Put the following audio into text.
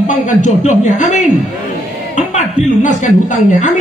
Digampangkan jodohnya, amin. Empat, dilunaskan hutangnya, amin.